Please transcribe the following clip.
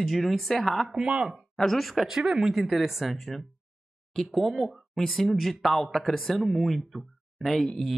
Decidiram encerrar com uma... A justificativa é muito interessante, né? Que como o ensino digital está crescendo muito, né? E